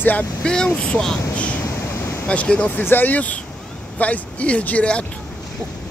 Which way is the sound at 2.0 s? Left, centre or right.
Left.